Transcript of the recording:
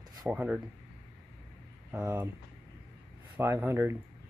400, 500.